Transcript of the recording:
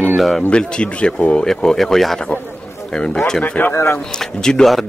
Min mbeltii e ko yahata ko. Eyi, min mbeltii no feewi. Jiɗɗo arde.